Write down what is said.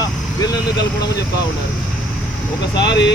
వీళ్ళని కలపడం అని చెప్తా ఉన్నారు. ఒకసారి.